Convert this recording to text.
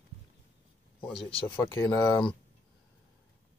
What is it? It's a fucking